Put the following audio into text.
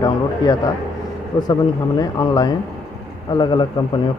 Download किया था, वो सब हमने ऑनलाइन अलग अलग कंपनियों।